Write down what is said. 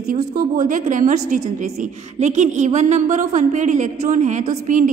उसको बोलते हैं क्रैमर्स डिजनरेसी। लेकिन even number of unpaired electron है तो स्पिन।